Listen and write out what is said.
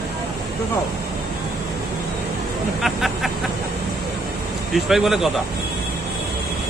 Fish fry বলে কথা।